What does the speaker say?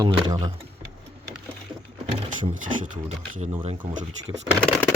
Ale zobaczymy, co się tu uda. Jedną ręką może być kiepsko.